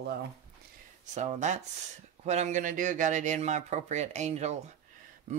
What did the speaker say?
Though. So that's what I'm going to do. I got it in my appropriate angel.